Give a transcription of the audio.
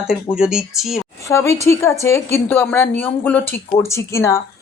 পুজো দিচ্ছি, সবই ঠিক আছে, কিন্তু আমরা নিয়মগুলো ঠিক করছি কি না।